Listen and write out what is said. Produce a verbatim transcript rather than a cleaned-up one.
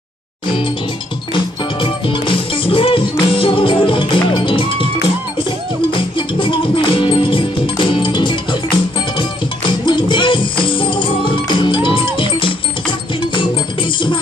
Scratch my shoulder, it's aching like you don't know. When this is over, nothing you will be.